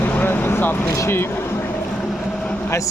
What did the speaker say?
চাপ বেশি।